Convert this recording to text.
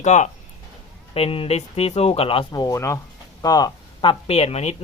ก็ เป็น list ที่สู้กับ Lost World เนาะก็ปรับเปลี่ยนมานิด